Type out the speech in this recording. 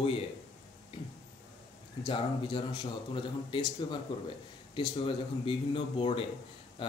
বইয়ে জারণ বিজারণ সহ তোমরা যখন টেস্ট পেপার করবে, টেস্ট পেপারে যখন বিভিন্ন বোর্ডে।